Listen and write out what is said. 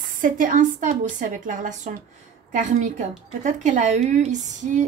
C'était instable aussi avec la relation karmique. Peut-être qu'elle a eu ici